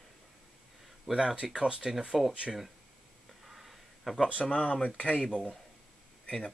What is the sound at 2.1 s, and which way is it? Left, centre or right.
Speech, centre.